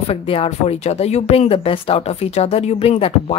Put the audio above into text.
They are for each other. You bring the best out of each other. You bring that